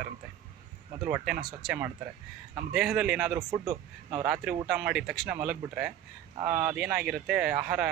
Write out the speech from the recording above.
ಮೊದಲು ಹೊಟ್ಟೆನ ಸ್ವಚ್ಛ ಮಾಡ್ತಾರೆ. ನಮ್ಮ ದೇಹದಲ್ಲಿ ಏನಾದರೂ ಫುಡ್ಡು ನಾವು ರಾತ್ರಿ ಊಟ ಮಾಡಿ ತಕ್ಷಣ ಮಲಗಿಬಿಟ್ರೆ ಅದೇನಾಗಿರುತ್ತೆ, ಆಹಾರ.